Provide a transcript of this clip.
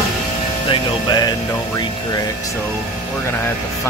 They go bad and don't read correct, so we're gonna have to find.